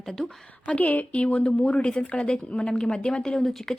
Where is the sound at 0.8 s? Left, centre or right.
Left.